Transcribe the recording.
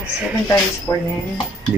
7 times 4 na yun.